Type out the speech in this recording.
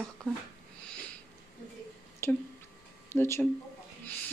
Легкая. Чем? Зачем?